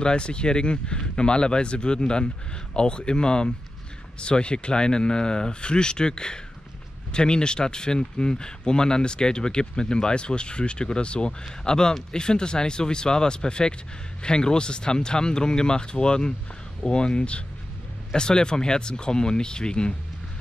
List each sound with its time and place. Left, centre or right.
0.0 s speech: left